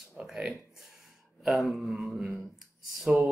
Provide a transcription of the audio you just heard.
Okay. So